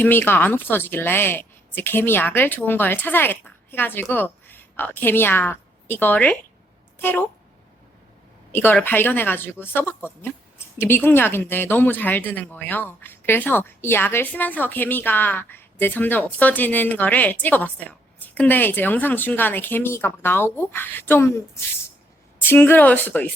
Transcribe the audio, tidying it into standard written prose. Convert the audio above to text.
개미가 안 없어지길래 이제 개미약을 좋은 걸 찾아야겠다 해가지고 개미약 이거를 테로 이거를 발견해가지고 써봤거든요. 이게 미국 약인데 너무 잘 드는 거예요. 그래서 이 약을 쓰면서 개미가 이제 점점 없어지는 거를 찍어봤어요. 근데 이제 영상 중간에 개미가 막 나오고 좀 징그러울 수도 있어요.